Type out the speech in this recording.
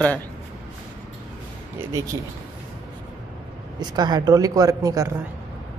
रहा है। ये देखिए, इसका हाइड्रोलिक वर्क नहीं कर रहा है।